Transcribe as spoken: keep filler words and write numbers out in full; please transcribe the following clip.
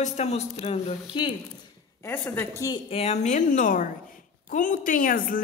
Vou estar mostrando aqui, essa daqui é a menor. Como tem as